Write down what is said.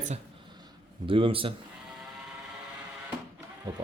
Дивимося. Опа.